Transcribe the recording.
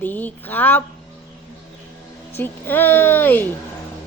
ดีครับ ชิกเอ้ย